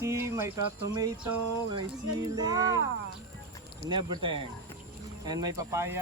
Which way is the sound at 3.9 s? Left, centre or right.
Centre.